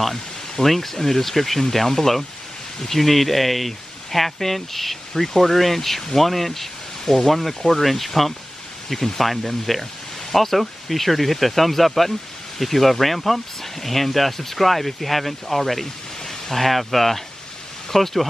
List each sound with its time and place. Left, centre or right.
0.0 s speech: centre